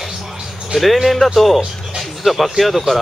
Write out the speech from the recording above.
で、例年だと実はバックヤードから。